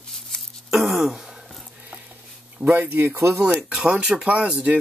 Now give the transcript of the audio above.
Write the equivalent contrapositive